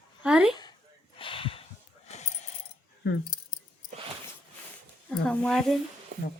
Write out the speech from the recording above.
अरे. असा मारेन. नको.